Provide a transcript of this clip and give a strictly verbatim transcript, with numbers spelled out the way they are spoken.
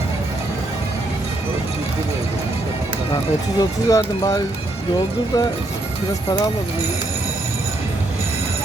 Lan otuz otuz verdim, bari doldur da biraz para alalım.